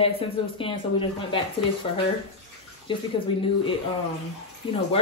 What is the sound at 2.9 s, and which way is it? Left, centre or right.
Speech, centre.